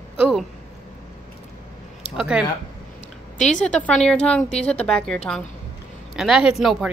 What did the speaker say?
Ooh. Okay. These hit the front of your tongue, these hit the back of your tongue. And that hits no part of